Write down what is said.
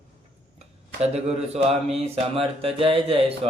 सद्गुरु स्वामी समर्थ जय जय.